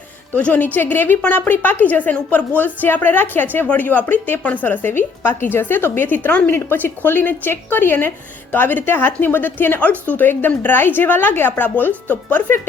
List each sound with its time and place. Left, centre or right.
0.3 s a woman's voice: left